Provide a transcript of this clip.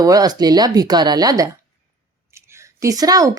असलेल्या भिकाऱ्याला द्या. तिसरा उपाय.